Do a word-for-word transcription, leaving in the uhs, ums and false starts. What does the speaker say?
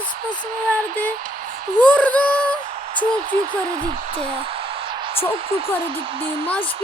Pasını verdi. Vurdu. Çok yukarı dikti. Çok yukarı dikti. Maç.